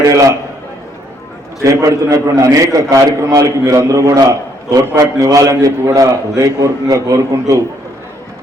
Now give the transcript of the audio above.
చేపడుతున్నటువంటి అనేక కార్యక్రమాలకి మీరందరూ కూడా తోడ్పాటునివ్వాలని చెప్పి కూడా హృదయపూర్వకంగా కోరుకుంటూ.